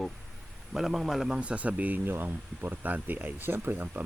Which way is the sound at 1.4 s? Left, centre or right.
Right.